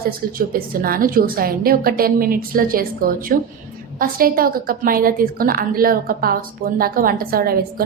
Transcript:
ప్రాసెస్లో చూపిస్తున్నాను, చూసేయండి. ఒక 10 మినిట్స్లో చేసుకోవచ్చు. ఫస్ట్ అయితే ఒక కప్ మైదా తీసుకుని అందులో ఒక పావు స్పూన్ దాకా వంట సోడా వేసుకొని.